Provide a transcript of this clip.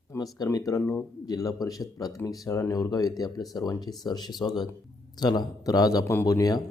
नमस्कार मित्रांनो, जिल्हा परिषद प्राथमिक शाळा नेऊरगाव येथे आपल्या सर्वांचे सहर्ष स्वागत. चला तर आज आपण बनवूया.